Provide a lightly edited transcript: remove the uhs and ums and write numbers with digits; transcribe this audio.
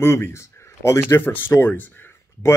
Movies, all these different stories. But